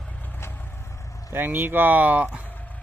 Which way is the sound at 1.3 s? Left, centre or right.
Right.